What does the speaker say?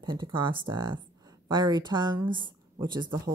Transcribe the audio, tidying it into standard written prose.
Pentecost, fiery tongues, which is the